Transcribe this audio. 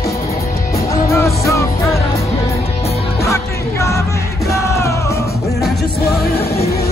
I'm so fed up with I can come and go. When I just wanna be.